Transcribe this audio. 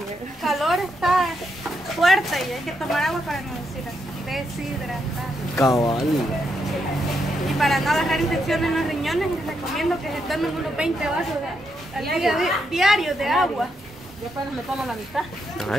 El calor está fuerte y hay que tomar agua para no deshidratar. Cabal. Y para no agarrar infecciones en los riñones, les recomiendo que se tomen unos 20 vasos al día diarios de agua. Yo apenas me tomo la mitad.